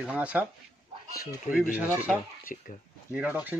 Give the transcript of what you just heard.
ভাঙা সাপ, খুবই বিষধর সাপ, নিউরোটক্সিন।